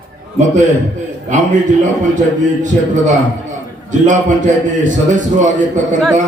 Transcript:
ಮತ್ತೆ ಆವಣಿ ಜಿಲ್ಲಾ ಪಂಚಾಯತಿ ಕ್ಷೇತ್ರದ ಜಿಲ್ಲಾ ಪಂಚಾಯತಿ ಸದಸ್ಯರು ಆಗಿರ್ತಕ್ಕಂಥ.